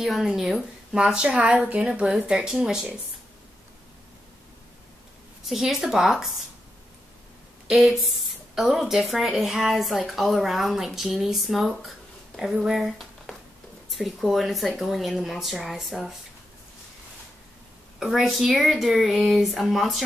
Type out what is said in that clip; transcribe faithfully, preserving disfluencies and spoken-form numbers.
On the new Monster High Lagoona Blue thirteen Wishes. So here's the box. It's a little different. It has like all around like genie smoke everywhere. It's pretty cool, and it's like going in the Monster High stuff. Right here there is a Monster